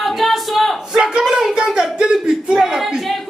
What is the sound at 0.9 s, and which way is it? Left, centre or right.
Speech, centre.